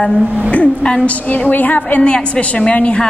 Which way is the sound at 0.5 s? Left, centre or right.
Left.